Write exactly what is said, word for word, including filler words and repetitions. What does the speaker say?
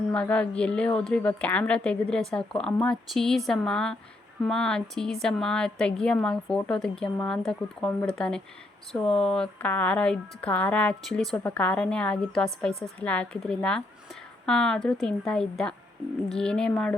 ನನ್ನ ಮಗ ಎಲ್ಲೇ ಹೋದರೂ ಇವಾಗ ಕ್ಯಾಮ್ರಾ ತೆಗೆದ್ರೆ ಸಾಕು, ಅಮ್ಮ ಚೀಸಮ್ಮ, ಅಮ್ಮ ಚೀಸಮ್ಮ, ತೆಗಿಯಮ್ಮ, ಫೋಟೋ ತೆಗಿಯಮ್ಮ ಅಂತ ಕೂತ್ಕೊಂಡ್ಬಿಡ್ತಾನೆ. ಸೊ ಖಾರ ಇದ್ದು ಖಾರ ಆ್ಯಕ್ಚುಲಿ ಸ್ವಲ್ಪ ಖಾರನೇ ಆಗಿತ್ತು ಆ ಸ್ಪೈಸಸ್ ಎಲ್ಲ ಹಾಕಿದ್ರಿಂದ, ಆದರೂ ತಿಂತಾಯಿದ್ದ. ಏನೇ ಮಾಡು.